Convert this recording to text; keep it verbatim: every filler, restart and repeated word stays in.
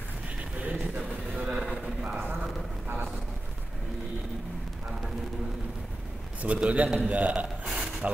Jadi setiap begitu dari di pasar harus di Sebetulnya enggak.